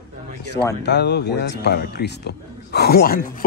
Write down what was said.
Juan. Dado vidas para Cristo. Juan.